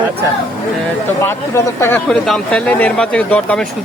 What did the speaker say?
আচ্ছা, তো 72,000 টাকা করে দাম চাইলেন, এর মাঝে দরদামের।